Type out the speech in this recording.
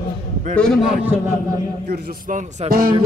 Ölüm hadisələrini Gürcüstan səfirliyi.